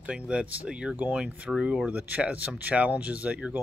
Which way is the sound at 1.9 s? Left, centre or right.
Right.